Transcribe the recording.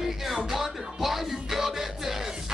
And wonder why you failed that test.